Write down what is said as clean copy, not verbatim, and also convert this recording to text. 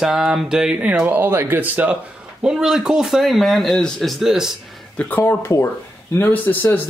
Time, date, you know, all that good stuff. One really cool thing, man, is this, the Cardport. You notice it says